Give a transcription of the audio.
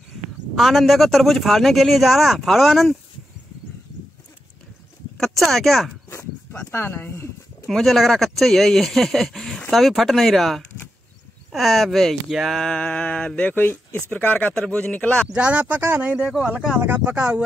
आनंद देखो तरबूज फाड़ने के लिए जा रहा, फाड़ो आनंद। कच्चा है क्या? पता नहीं, मुझे लग रहा कच्चा ही है ये, तभी फट नहीं रहा। अबे यार देखो इस प्रकार का तरबूज निकला, ज्यादा पका नहीं, देखो हल्का हल्का पका हुआ।